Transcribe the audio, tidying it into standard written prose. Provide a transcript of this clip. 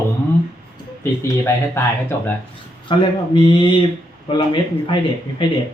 มตีตีไปให้ตายก็จบแล้ว เขาเรียกว่ามีกลเม็ดมีไพ่เด็กมีไพ่เด็ก